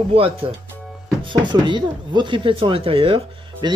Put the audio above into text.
Vos boîtes sont solides, vos triplettes sont à l'intérieur. Bien